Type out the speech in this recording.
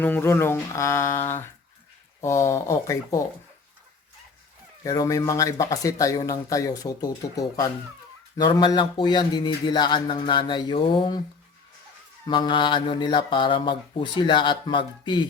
Runong-runong, okay po. Pero may mga iba kasi tayo ng tayo, so tututukan. Normal lang po yan, dinidilaan ng nanay yung mga ano nila para magpo sila at magpi.